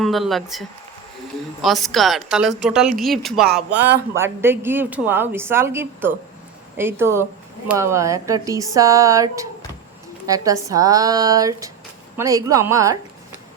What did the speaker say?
সুন্দর লাগছে অস্কার। তাহলে টোটাল গিফট, বাবা বার্থডে গিফট, বাবা বিশাল গিফট তো। এই তো বাবা, একটা টি শার্ট, একটা শার্ট, মানে এগুলো আমার।